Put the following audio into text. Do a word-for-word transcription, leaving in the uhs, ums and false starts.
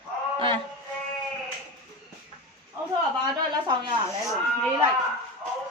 အဲ အုတ်ထောကဘာအတွက်လက်ဆောင်ရရလဲလို့မေးလိုက်။